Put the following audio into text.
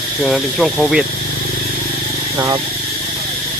ช่วงนั้นเป็นช่วงโควิด นะครับ